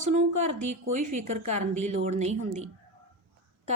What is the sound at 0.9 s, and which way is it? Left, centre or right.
Speech, centre.